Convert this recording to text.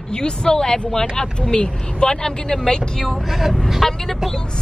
You still have one up for me. Von, I'm gonna make you, I'm gonna pull.